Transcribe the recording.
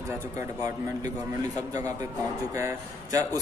जा चुका है, डिपार्टमेंटली गवर्नमेंटली सब जगह पे पहुंच चुका है। चाहे।